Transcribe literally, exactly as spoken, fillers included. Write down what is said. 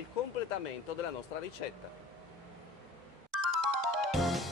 Il completamento della nostra ricetta.